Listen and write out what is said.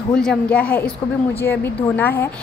धूल जम गया है, इसको भी मुझे अभी धोना है।